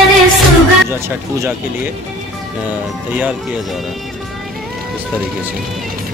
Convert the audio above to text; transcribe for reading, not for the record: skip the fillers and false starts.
पूजा छठ पूजा के लिए तैयार किया जा रहा है इस तरीके से।